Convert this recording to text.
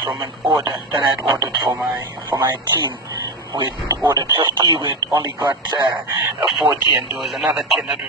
From an order that I had ordered for my team. We'd ordered 50, we'd only got 40, and there was another 10 that we